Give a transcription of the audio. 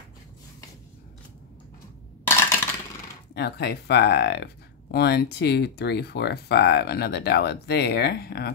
Okay, 5. 1, 2, 3, 4, 5. Another dollar there.